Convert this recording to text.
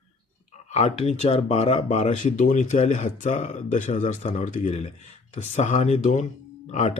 8 आणि 4 12, 12शी 2 इथे आले, हातचा दश हजार स्थानावरती गेलेला आहे. तर 6 आणि 2 8.